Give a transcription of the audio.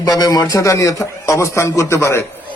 ভাবে মর্যাদা নিয়ে অবস্থান করতে পারে।